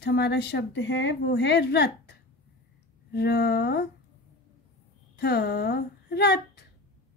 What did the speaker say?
हमारा शब्द है वो है रथ। र थ रथ।